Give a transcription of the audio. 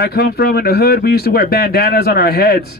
I come from in the hood, we used to wear bandanas on our heads.